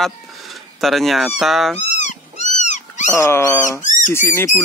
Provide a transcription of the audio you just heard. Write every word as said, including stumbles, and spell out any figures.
Ternyata uh, di sini.